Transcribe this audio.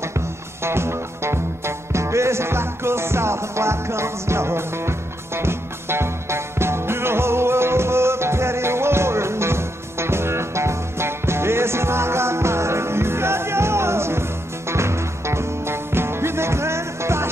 Yes, black goes south and white comes north. In a whole world full of petty wars. Yes, and I got mine and you got yours. In the grand.